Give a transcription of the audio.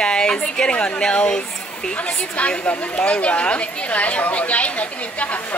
Guys, getting our nails fixed with Moira.